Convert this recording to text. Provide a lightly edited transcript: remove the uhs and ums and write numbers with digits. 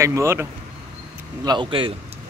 Canh muối ớt đâu cũng là ok rồi.